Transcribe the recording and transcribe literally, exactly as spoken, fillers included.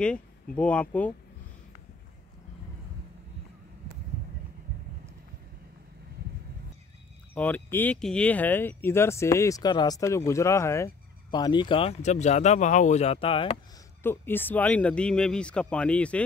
वो आपको। और एक ये है, इधर से इसका रास्ता जो गुजरा है पानी का, जब ज़्यादा बहाव हो जाता है तो इस वाली नदी में भी इसका पानी इसे।